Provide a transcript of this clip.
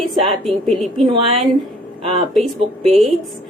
Sa ating Philippine One Facebook page.